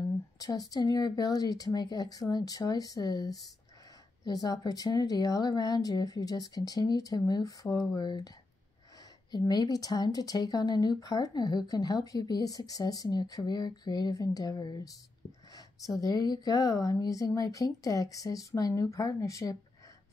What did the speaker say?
Trust in your ability to make excellent choices. There's opportunity all around you if you just continue to move forward. It may be time to take on a new partner who can help you be a success in your career or creative endeavors. So there you go. I'm using my pink decks. It's my new partnership.